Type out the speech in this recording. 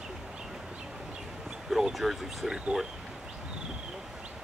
Good old Jersey City boy.